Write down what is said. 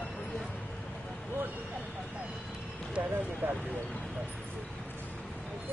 चेहरा निकाल दिया।